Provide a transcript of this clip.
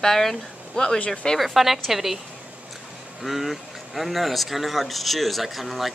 Byron, what was your favorite fun activity? I don't know, it's kind of hard to choose. I kind of like